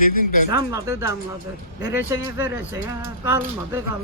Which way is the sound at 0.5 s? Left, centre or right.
Centre.